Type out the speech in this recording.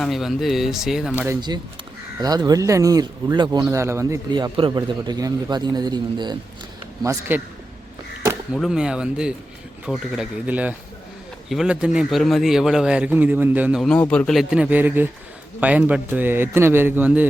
எல்லாமே வந்து சேதமடைஞ்சு, அதாவது வெள்ளை நீர் உள்ளே போனதால் வந்து இப்படி அப்புறப்படுத்தப்பட்டிருக்கு. இங்கே பார்த்தீங்கன்னா தெரியும், இந்த மஸ்கெட் முழுமையாக வந்து போட்டு கிடக்கு. இதில் இவ்வளோ பெறுமதி எவ்வளவாக இருக்கும். இது வந்து இந்த உணவுப் பொருட்கள் எத்தனை பேருக்கு பயன்படுத்த, எத்தனை பேருக்கு வந்து.